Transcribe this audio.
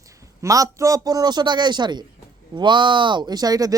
মাত্র 1500 টাকা এই শাড়ি। ওয়াও, এই শাড়িটা।